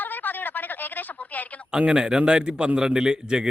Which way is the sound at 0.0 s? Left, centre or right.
Left.